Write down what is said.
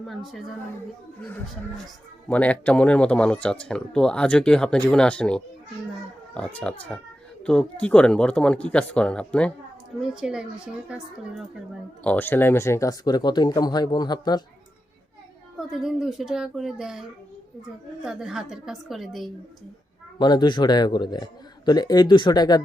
মানুষের জন্য ভিডিওর সামনে আসছি। মানে একটা মনের মতো মানুষ চাচ্ছেন। তো আজও কি আপনার জীবনে আসেনি? না। আচ্ছা আচ্ছা, তো কি করেন বর্তমান, কি কাজ করেন আপনি? আমি সেলাই মেশিনের কাজ করি রকের বাড়িতে। ও, সেলাই মেশিন কাজ করে কত ইনকাম হয় বোন আপনার? প্রতিদিন 200 টাকা করে দেয়, যে তাদের হাতের কাজ করে দেই। মানে 200 টাকা করে দেয়। তাহলে এই 200 টাকা।